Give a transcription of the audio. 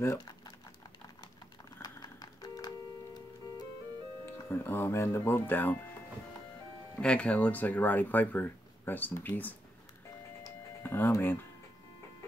Yep. Oh man, they're both down. That guy kind of looks like Roddy Piper. Rest in peace. Oh man.